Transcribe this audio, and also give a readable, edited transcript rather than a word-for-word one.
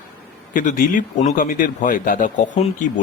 কিন্তু দিলীপ অনুগামীদের ভয়ে দাদা কখন কি।